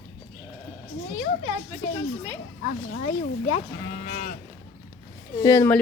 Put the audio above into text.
Не люблять це їсти. Ага, люблять. Він.